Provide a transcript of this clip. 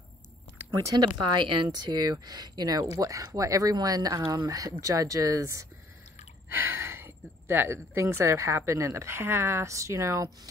We tend to buy into, you know, what everyone judges, that things that have happened in the past, you know.